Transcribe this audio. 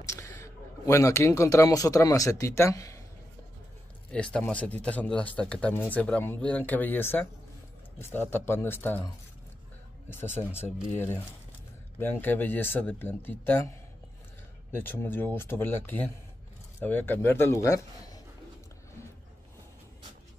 Bueno, aquí encontramos otra macetita. Esta macetita son de las que también sembramos. Miren qué belleza. Estaba tapando esta sansevieria. Vean qué belleza de plantita. De hecho, me dio gusto verla aquí. La voy a cambiar de lugar.